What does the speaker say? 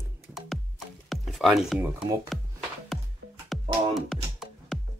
If anything will come up on.